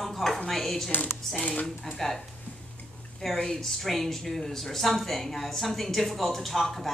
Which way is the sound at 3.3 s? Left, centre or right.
Centre.